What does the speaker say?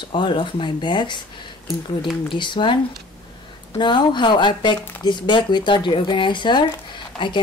All of my bags, including this one. Now how I pack this bag without the organizer, I can.